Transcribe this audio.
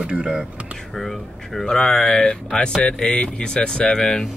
Do that. True, true. But all right, I said 8, he said 7.